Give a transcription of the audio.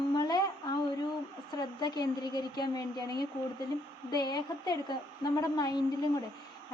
നമ്മളെ ആ ഒരു ശ്രദ്ധ കേന്ദ്രീകരിക്കാൻ വേണ്ടിയാണെങ്കിൽ കൂടുതലും ദേഹത്തെ എടുക്കുക, നമ്മുടെ മൈൻഡിലും കൂടെ.